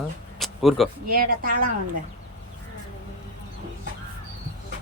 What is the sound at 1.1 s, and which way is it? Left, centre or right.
Speech, right.